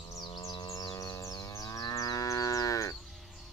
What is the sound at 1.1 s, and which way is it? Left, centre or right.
Livestock, left.